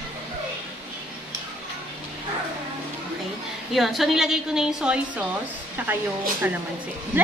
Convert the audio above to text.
Okay. Yun. So, nilagay ko na yung soy sauce, tsaka yung kalamansi.